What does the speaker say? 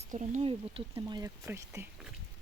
Стороною, бо тут немає як пройти.